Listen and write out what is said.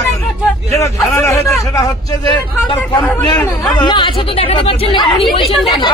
যেটা ঝামেলা হয়েছে সেটা হচ্ছে যে তার কমপ্লেন না আছে তো দেখাতে পারছেন না, উনি বলছেন কেন?